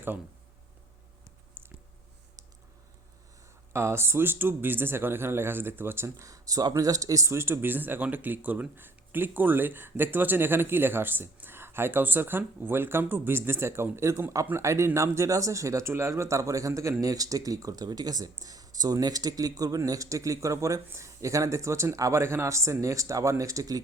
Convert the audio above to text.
Account, switch to business account এখানে লেখা আছে, দেখতে পাচ্ছেন। সো আপনি জাস্ট এই switch to business অ্যাকাউন্টে ক্লিক করবেন। ক্লিক করলে দেখতে পাচ্ছেন এখানে কি লেখা আসছে, "Hi Kawsar Khan, welcome to business account." এরকম আপনার আইডির নাম যেটা আছে সেটা চলে আসবে। তারপর এখান থেকে নেক্সটে ক্লিক করতে হবে, ঠিক আছে? সো নেক্সটে ক্লিক করবেন। নেক্সটে ক্লিক করার পরে এখানে দেখতে পাচ্ছেন আবার এখানে আসছে নেক্সট, আবার নেক্সটে ক্লিক।